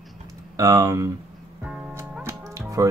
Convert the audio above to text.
For